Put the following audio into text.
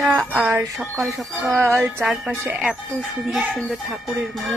আর সকাল সকাল চারপাশে এত সুন্দর সুন্দর ঠাকুরের।